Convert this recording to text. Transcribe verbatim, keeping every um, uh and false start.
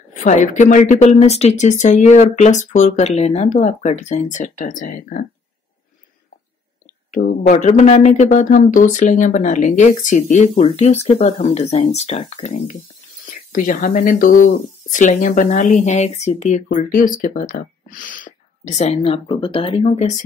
Five के multiple में stitches चाहिए और प्लस फोर कर लेना तो आपका डिजाइन सेट आ जाएगा। तो बॉर्डर बनाने के बाद हम दो सिलाइयां बना लेंगे, एक सीधी एक उल्टी, उसके बाद हम डिजाइन स्टार्ट करेंगे। तो यहाँ मैंने दो सिलाइयां बना ली हैं, एक सीधी एक उल्टी। उसके बाद आप डिजाइन में आपको बता रही हूँ कैसे।